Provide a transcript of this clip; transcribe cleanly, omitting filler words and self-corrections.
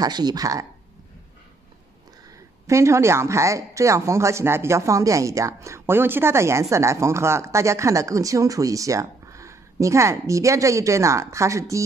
它是一排，分成两排，这样缝合起来比较方便一点。我用其他的颜色来缝合，大家看得更清楚一些。你看里边这一针呢，它是第。